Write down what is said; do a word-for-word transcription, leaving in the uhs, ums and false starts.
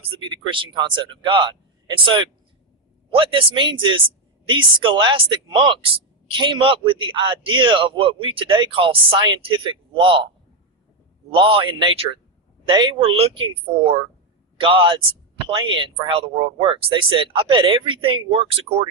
To be the Christian concept of God. And so what this means is these scholastic monks came up with the idea of what we today call scientific law, law in nature. They were looking for God's plan for how the world works. They said, I bet everything works according